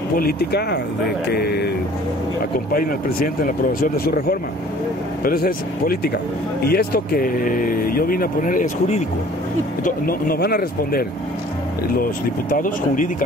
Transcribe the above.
Política de que acompañen al presidente en la aprobación de su reforma, pero esa es política. Y esto que yo vine a poner es jurídico. Entonces, no van a responder los diputados jurídicamente.